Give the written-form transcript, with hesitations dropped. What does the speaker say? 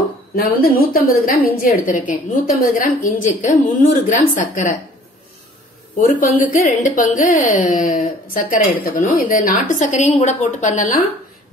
நான் வந்து 150 கிராம் இஞ்சி எடுத்திருக்கேன். 150 கிராம் இஞ்சிக்கு 300 கிராம் சர்க்கரை. ஒரு பங்குக்கு 2 பங்கு சர்க்கரை எடுத்துக்கணும். இந்த நாட்டு சர்க்கரையும் கூட போட்டு பண்ணலாம்.